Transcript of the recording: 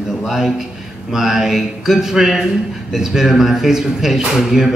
The like. My good friend that's been on my Facebook page for a year.